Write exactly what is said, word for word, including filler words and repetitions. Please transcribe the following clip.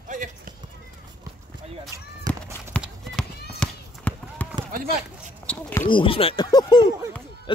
Oh, you got it. On your back. Oh, he's smacked.